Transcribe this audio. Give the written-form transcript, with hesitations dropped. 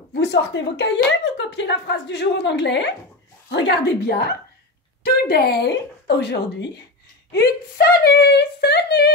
Vous sortez vos cahiers, vous copiez la phrase du jour en anglais. Regardez bien. Today, aujourd'hui, it's sunny, sunny.